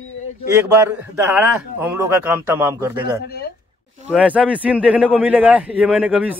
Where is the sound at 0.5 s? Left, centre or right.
Centre.